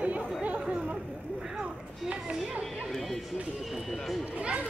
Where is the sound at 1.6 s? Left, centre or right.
Right.